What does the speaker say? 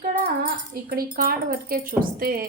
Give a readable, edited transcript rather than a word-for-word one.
ఇక్కడ ఈ కార్డ్ వరకే చూస్తే.